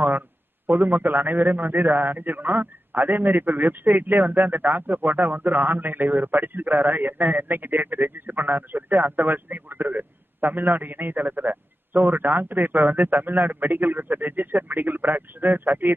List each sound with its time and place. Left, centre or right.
0.7 s a man's voice: right